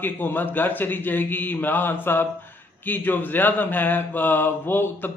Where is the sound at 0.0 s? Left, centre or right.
Left.